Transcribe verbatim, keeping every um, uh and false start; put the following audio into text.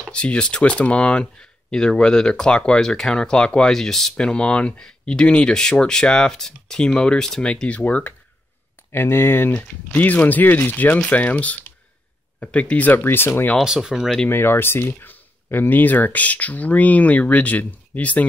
So you just twist them on, either whether they're clockwise or counterclockwise, you just spin them on. You do need a short shaft T-motors to make these work. And then these ones here, these Gemfams, I picked these up recently also from Ready Made R C, and these are extremely rigid. These things